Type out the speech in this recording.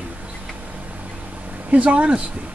His honesty.